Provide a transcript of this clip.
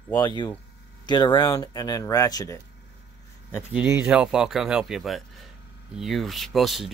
while you get around and then ratchet it. If you need help, I'll come help you, but you're supposed to